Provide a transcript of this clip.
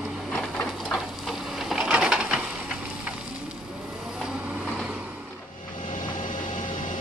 (no speech)